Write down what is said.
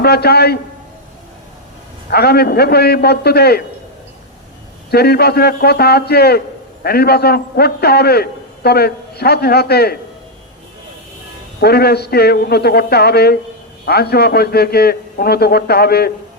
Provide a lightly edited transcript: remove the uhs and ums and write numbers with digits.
আমরা চাই আগামী ফেব্রুয়ারির মধ্যে যে নির্বাচনের কথা আছে, নির্বাচন করতে হবে, তবে সাথে সাথে পরিবেশকে উন্নত করতে হবে, আইনশৃঙ্খলা পরিস্থিতিকে উন্নত করতে হবে।